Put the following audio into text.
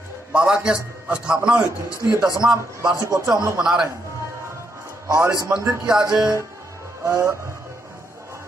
बाबा की स्थापना हुई थी, इसलिए 10वां वार्षिकोत्सव हम लोग मना रहे हैं। और इस मंदिर की आज।